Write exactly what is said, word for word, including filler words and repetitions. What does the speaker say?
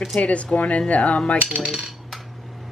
Potatoes going in the uh, microwave.